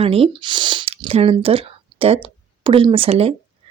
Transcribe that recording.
आणि त्यानंतर त्यात पुढील मसाले.